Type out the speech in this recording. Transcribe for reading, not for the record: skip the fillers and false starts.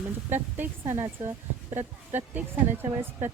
म्हणजे प्रत्येक सणाचं प्रत्येक सणाच्या वेळेस.